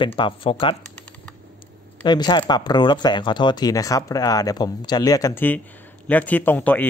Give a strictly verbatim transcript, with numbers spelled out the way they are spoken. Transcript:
เป็นปรับโฟกัส เอ้ยไม่ใช่ปรับรูรับแสงขอโทษทีนะครับเดี๋ยวผมจะเลือกกันที่เลือกที่ตรงตัว E.